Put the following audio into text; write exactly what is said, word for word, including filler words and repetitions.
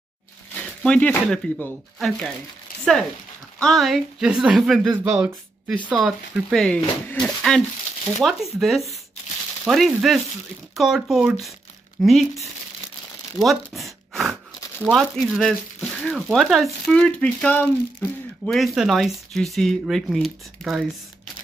My dear fellow people, okay, so I just opened this box to start preparing, and what is this? What is this cardboard meat? What? What is this? What has food become? Where's the nice juicy red meat, guys?